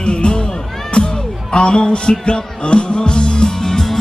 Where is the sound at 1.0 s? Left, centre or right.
Left.